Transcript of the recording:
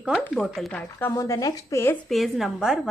On bottle gourd. Come on the next page, page number